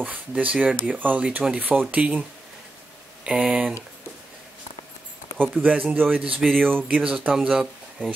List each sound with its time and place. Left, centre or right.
0.0 s speech: right
1.2 s speech: centre
3.3 s speech: centre
5.6 s speech: right
6.9 s speech: right
7.3 s speech: centre